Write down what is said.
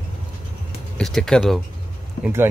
ఈ స్టిక్కర్లు ఇంట్లో.